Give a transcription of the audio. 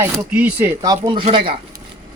তো কি হইছে, তাও 1500 টাকা।